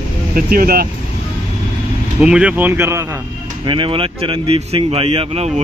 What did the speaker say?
सच्ची बता, वो मुझे फ़ोन कर रहा था, मैंने बोला चरणदीप सिंह भाई अपना वो।